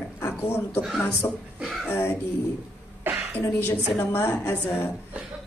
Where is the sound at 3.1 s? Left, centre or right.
Right.